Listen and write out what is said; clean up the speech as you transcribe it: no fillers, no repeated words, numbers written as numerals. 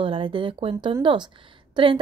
dólares de descuento en dos.